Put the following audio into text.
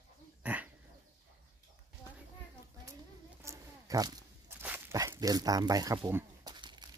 อ่ะ ครับ ไป เดินตามไปครับผม